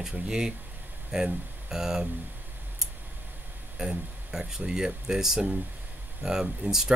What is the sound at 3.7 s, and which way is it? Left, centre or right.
Speech, centre.